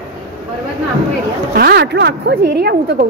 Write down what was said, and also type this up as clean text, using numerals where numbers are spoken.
હા, આટલો આખો જ એરિયા હું તો કહું.